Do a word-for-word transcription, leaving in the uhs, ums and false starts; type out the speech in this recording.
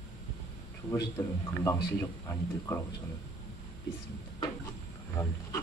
초보실 때는 금방 실력 많이 늘 거라고 저는 믿습니다. 감사합니다.